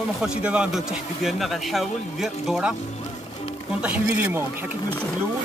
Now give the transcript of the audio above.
خوتي دابا غنبداو التحدي ديالنا، غنحاول ندير دوره ونطيح ال minimum بحال كيف ما شفتوا في الأول.